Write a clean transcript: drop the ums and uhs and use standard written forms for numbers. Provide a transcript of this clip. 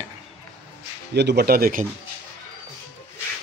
ये दुपट्टा देखें जी।